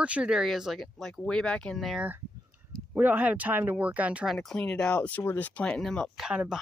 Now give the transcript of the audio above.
Orchard area is like way back in there. We don't have time to work on trying to clean it out, so we're just planting them up kind of behind.